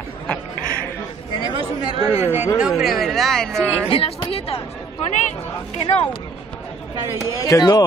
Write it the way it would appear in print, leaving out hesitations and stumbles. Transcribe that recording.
Tenemos un error en el nombre, ¿verdad? Sí, en los folletos. Pone que no. Claro, y Que no.